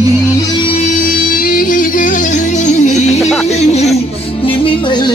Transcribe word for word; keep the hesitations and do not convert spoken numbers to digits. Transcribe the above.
Nimic.